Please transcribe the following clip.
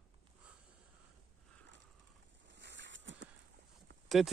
Те.